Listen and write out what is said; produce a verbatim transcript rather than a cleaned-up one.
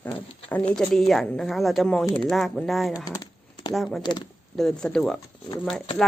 อันนี้จะดีอย่างนะคะ เราจะมองเห็นรากมันได้นะคะ รากมันจะเดินสะดวกหรือไม่ราก